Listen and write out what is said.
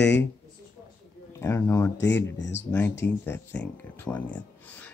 I don't know what date it is, 19th, I think, or 20th.